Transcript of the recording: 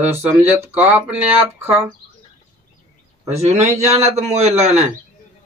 तो समझत का अपने आप खा, कछु नहीं जानत मोए लाने।